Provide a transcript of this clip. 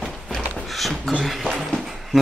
Шукаю.